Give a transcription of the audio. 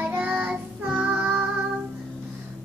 A song.